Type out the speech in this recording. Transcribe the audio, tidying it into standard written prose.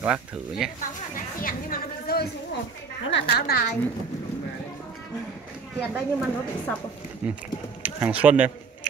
Các bác thử nhé. Bóng là cái chèn nhưng mà nó bị rơi xuống rồi. Nó là táo đài. Chèn đây nhưng mà nó bị sập rồi. Ừ. Hàng xuân đây.